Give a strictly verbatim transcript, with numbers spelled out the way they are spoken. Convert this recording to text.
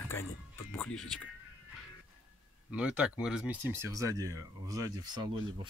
Кане под бухлишечко. Ну и так, мы разместимся сзади, сзади в салоне во.